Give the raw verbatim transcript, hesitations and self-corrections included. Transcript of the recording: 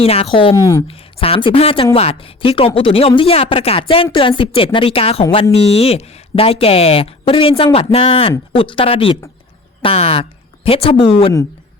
มีนาคม สามสิบห้า จังหวัดที่กรมอุตุนิยมวิทยาประกาศแจ้งเตือน สิบเจ็ด นาฬิกาของวันนี้ ได้แก่บริเวณจังหวัดน่าน อุตรดิตถ์ ตาก เพชรบูรณ์